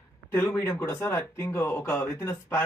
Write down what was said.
Telugu medium కూడా sir, I think ఒక with in span.